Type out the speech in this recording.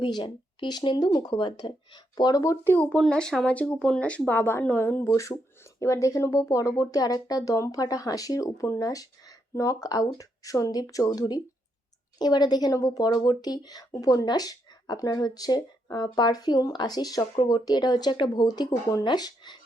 অভিযান, কৃষ্ণেন্দু মুখোপাধ্যায়। পরবর্তী উপন্যাস সামাজিক উপন্যাস বাবা, নয়ন বসু। এবার দেখে নেবো পরবর্তী আরেকটা দমফাটা হাসির উপন্যাস নক আউট, সন্দীপ চৌধুরী। এবারে দেখে নেবো পরবর্তী উপন্যাস আপনার হচ্ছে পারফিউম, আশিস চক্রবর্তী। এটা হচ্ছে একটা ভৌতিক উপন্যাস।